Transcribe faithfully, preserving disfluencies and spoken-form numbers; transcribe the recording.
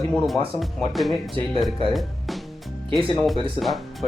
பதிமூணு மாதம் மட்டுமே ஜெயிலில் இருக்கார். கேஸ் என்னவோ பெருசு தான். பட்.